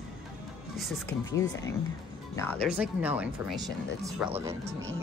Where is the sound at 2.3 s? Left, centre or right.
Centre.